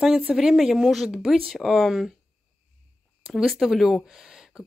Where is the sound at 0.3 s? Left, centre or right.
Centre.